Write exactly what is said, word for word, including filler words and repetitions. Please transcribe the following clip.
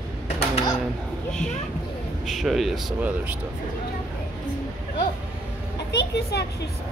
And then show you some other stuff. Oh, I think this actually.